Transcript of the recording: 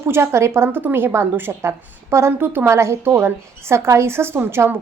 पूजा करेपर्यंत तुम्ही हे बांधू शकतात, परंतु तुम्हाला हे तोरण सकाळीच तुमच्या.